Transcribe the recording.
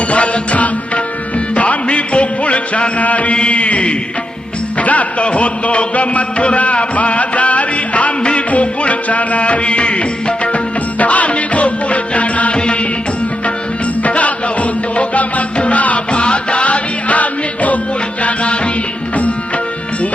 भलता. आम्ही गोकुळच्या नारी, जात होतो ग मथुरा बाजारी. आम्ही गोकुळच्या नारी. आम्ही गोकुळच्या नारी, जात होतो ग मथुरा बाजारी. आम्ही गोकुळच्या नारी.